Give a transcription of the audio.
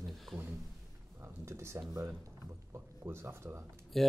Going into December, and what goes after that? Yeah.